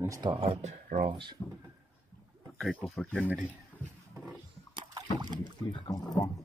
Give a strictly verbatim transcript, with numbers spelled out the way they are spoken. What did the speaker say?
Mens te hard raas. Kyk of ek een met die met die vlieg kan vang.